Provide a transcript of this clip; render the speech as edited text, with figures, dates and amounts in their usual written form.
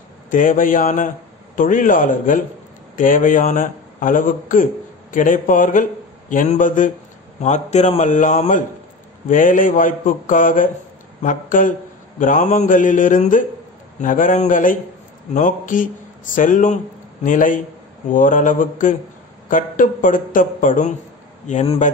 தேவையான தொழிலாளர்கள் தேவையான அளவுக்கு கிடைப்பார்கள் என்பது மாத்திரமல்லாமல் வேலை வாய்ப்புக்காக மக்கள் கிராமங்களிலிருந்து நகரங்களை நோக்கி செல்லும் நிலை ஓரளவுக்கு கட்டுப்படுத்தப்படும் என்பதே.